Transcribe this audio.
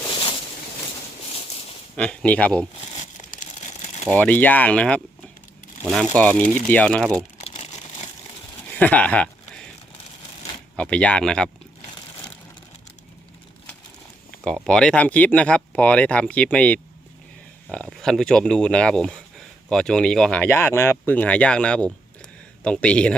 อ่ะนี่ครับผม พอได้ย่างนะครับ หัวน้ำก็มีนิดเดียวนะครับผม เอาไปย่างนะครับ ก็พอได้ทำคลิปนะครับ พอได้ทำคลิปให้ ท่านผู้ชมดูนะครับผม ก็ช่วงนี้ก็หายากนะครับพึ่งหายากนะครับผม ต้องตีนะ